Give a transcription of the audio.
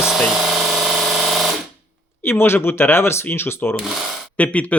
І може бути реверс в іншу сторону. Ти підпис.